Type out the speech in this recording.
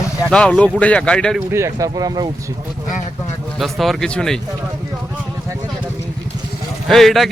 দাঁড়াও, লোক উঠে যাক, গাড়ি টাড়ি উঠে যাক, তারপরে আমরা উঠছি। ব্যস্ত হওয়ার কিছু নেই। এই এটা।